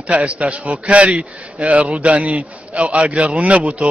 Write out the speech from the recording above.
تا ئێستاش هۆکاری ڕوودانی ئەو ئاگرە ڕوون نەبووتەوە.